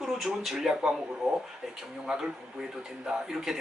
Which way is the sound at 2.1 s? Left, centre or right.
Centre.